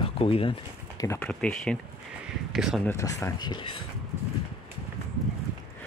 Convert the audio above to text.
Nos cuidan, que nos protegen, que son nuestros ángeles.